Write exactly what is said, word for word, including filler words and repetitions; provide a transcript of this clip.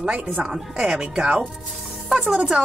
Light is on. There we go. That's a little